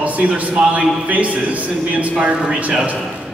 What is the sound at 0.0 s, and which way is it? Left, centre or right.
A man's voice, right.